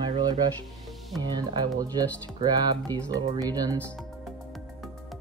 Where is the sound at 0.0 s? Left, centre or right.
Centre.